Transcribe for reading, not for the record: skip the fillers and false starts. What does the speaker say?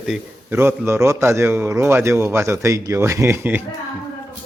રોતલો રોતા જેવો, રોવા જેવો પાછો થઈ ગયો હોય.